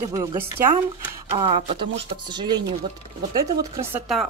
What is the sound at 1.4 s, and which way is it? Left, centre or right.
Speech, right.